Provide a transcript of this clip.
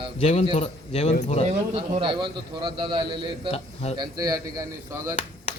जयवंत थोरात, जयवंत थोरात. जयवंत थोरात दादा आलेले आहेत, त्यांचं या ठिकाणी स्वागत.